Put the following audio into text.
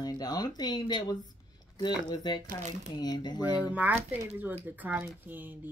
The only thing that was good was that cotton candy. Well, my favorite was the cotton candy.